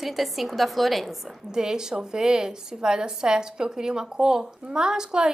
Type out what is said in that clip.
35 da Florenza. Deixa eu ver se vai dar certo, porque eu queria uma cor mais clarinha.